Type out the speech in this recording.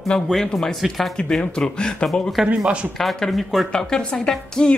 Não aguento mais ficar aqui dentro, tá bom? Eu quero me machucar, quero me cortar, eu quero sair daqui.